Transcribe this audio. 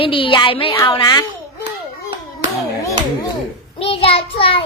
ไม่ดียายไม่เอานะ นี่ มีจะช่วย